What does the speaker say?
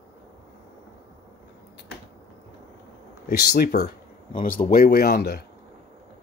A sleeper known as the Wawayanda.